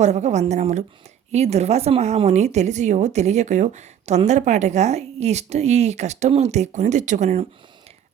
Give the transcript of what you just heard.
పూర్వక వందనములు. ఈ దుర్వాస మహాముని తెలిసియో తెలియకయో తొందరపాటుగా ఈ కష్టమును కొని తెచ్చుకొనెను.